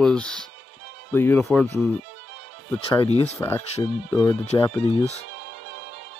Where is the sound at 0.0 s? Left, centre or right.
Centre.